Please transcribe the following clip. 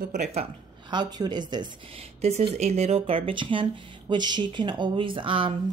Look what I found. How cute is this? This is a little garbage can, which she can always